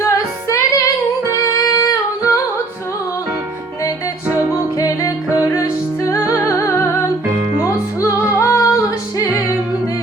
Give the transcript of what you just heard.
Söz senindi unutun, ne de çabuk ele karıştın. Mutlu ol şimdi.